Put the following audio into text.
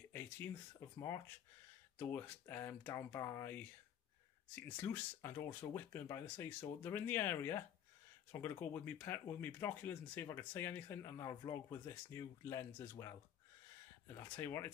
18th of March. They were down by Seaton Sluice and also Whitburn by the Sea, so they're in the area. So I'm going to go with me binoculars and see if I can see anything, and I'll vlog with this new lens as well. And I'll tell you what,